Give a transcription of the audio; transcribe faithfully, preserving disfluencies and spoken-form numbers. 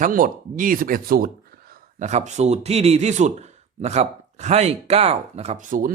ทั้งหมด ยี่สิบเอ็ด สูตรนะครับ สูตรที่ดีที่สุดนะครับให้ เก้า นะครับ ศูนย์